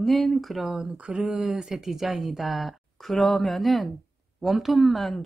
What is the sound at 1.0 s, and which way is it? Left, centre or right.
Speech, right.